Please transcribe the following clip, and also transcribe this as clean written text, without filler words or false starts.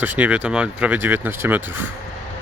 Ktoś nie wie, to ma prawie 19 metrów.